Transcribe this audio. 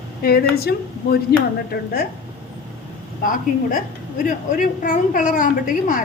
ഏകദേശം മൊരിഞ്ഞ് വന്നിട്ടുണ്ട്. ബാക്കിയും കൂടെ ഒരു ബ്രൗൺ കളറാകുമ്പോഴത്തേക്ക്.